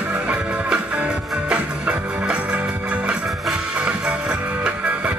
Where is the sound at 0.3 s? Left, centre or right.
Centre.